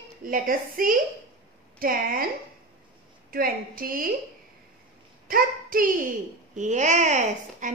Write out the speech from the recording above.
Let us see. 10, 20, 30. Yes, and